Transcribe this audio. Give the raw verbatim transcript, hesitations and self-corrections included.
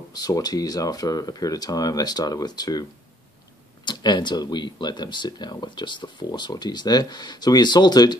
sorties after a period of time. They started with two. And so we let them sit now with just the four sorties there. So we assaulted.